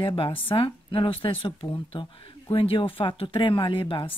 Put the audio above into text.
Bassa nello stesso punto. Quindi ho fatto 3 maglie basse.